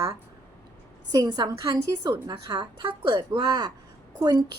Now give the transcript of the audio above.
สิ่งสำคัญที่สุดนะคะ ถ้าเกิดว่าคุณ